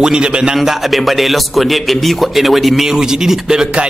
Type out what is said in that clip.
Woni nde ɓe nannga, ɓe mbaɗe losko nde, ɓe mbi ko ene waɗi maire uji ɗiɗi ɓe ɓe kaali.